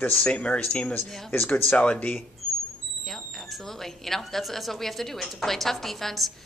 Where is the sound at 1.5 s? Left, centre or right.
Left.